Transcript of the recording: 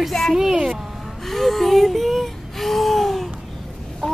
Exactly. Hi, baby.